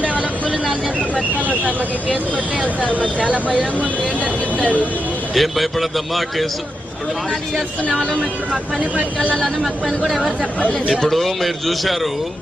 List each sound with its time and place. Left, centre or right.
2.8 s speech: left
5.3 s a man's voice: centre
10.1 s a man's voice: centre